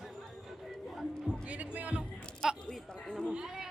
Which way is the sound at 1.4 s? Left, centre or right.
Right.